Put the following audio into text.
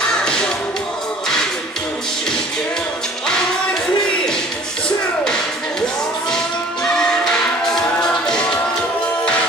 Alright, 3, 2, 1.